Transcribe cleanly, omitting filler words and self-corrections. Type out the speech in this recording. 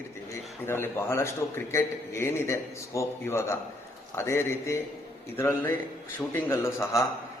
ನೀಡ್ತೀವಿ. ಇದರಲ್ಲಿ ಬಹಳಷ್ಟು ಕ್ರಿಕೆಟ್ ಏನಿದೆ ಸ್ಕೋಪ್ ಇವಾಗ, ಅದೇ ರೀತಿ ಇದರಲ್ಲಿ ಶೂಟಿಂಗಲ್ಲೂ ಸಹ.